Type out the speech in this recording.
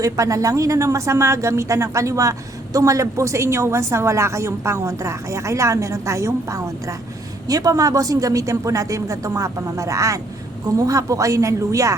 Panalanginan ng masama, gamitan ng kaliwa, tumalab po sa inyo once na wala kayong pangontra. Kaya kailangan meron tayong pangontra. Ngayon po mga bossing, gamitin po natin yung ganitong mga pamamaraan. Kumuha po kayo ng luya.